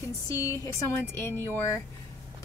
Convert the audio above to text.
You can see if someone's in your